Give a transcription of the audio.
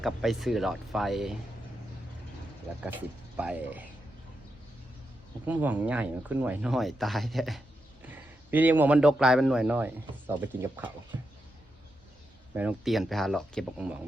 ก็ไปซื้อหลอดไฟ แล้วก็สิไป มะม่วงใหญ่มันคือหน่วยน้อยตายแท้ ปีนี้มะม่วงมันดกหลาย มันหน่วยน้อย สอบไปกินกับข้าว แม่น้องเตียนไปหาเลาะเก็บบักม่วง